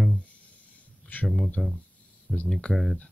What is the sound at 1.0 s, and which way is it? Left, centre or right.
Speech, left.